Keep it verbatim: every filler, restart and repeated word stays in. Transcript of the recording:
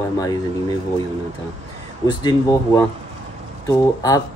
हमारी ज़िंदगी में वो ही होना था। उस दिन वो हुआ। तो आप।